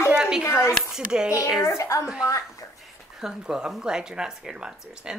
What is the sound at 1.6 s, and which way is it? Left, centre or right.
Speech, left.